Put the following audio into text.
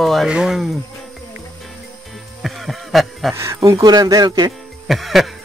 Algún... ¿Un curandero qué?